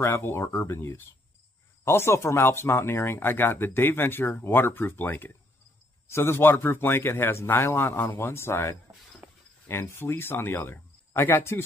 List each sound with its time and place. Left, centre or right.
0.0 s speech: left